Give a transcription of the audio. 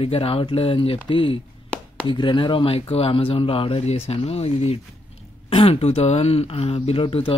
సరిగ్గా రావట్లేదు అని చెప్పి ఈ గ్రెనరో మైక్ అమెజాన్లో ఆర్డర్ చేశాను. ఇది 2000 బిలో 2000.